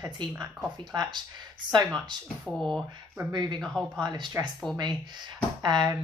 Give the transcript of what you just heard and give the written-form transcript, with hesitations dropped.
Her team at Coffee Klatch so much for removing a whole pile of stress for me.